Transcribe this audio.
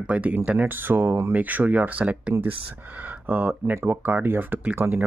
By the internet. So make sure you are selecting this network card. You have to click on the